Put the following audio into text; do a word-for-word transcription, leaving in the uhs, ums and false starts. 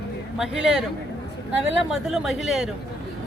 ಮಹಿಳೆಯರು, ನಾವೆಲ್ಲ ಮೊದಲು ಮಹಿಳೆಯರು.